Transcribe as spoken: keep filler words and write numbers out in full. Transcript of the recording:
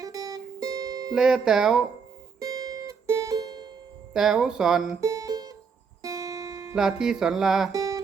เลแต๋ว แต๋วซอน ลาทีซอนลา